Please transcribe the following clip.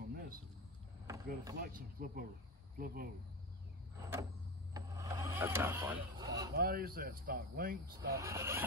On this, go to flex and flip over, flip over. That's not fun. Stock bodies, that stock length, stock.